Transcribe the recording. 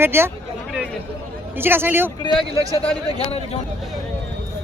भेट द्या. हिची काय सांगली हो? इकडे या की लक्षात आली तर घ्या, नाही घेऊन.